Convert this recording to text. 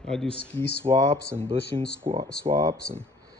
I do ski swaps and bushing swaps and